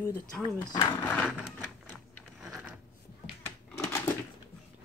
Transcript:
The Thomas.